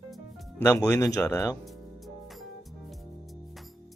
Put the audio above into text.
난 뭐 했는 줄 알아요?